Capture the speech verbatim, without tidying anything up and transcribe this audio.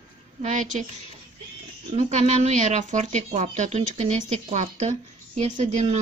Aici, nuca mea nu era foarte coaptă. Atunci când este coaptă, iese din